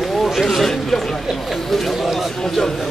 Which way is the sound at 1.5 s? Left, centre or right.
Centre.